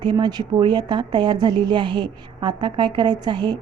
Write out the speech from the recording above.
इथे माझी पोळी आता तयार झालेली आहे. आता काय करायचं आहे?